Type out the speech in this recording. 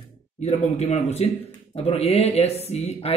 இது ரொம்ப முக்கியமான கொஸ்டின். அப்புறம் ASCII.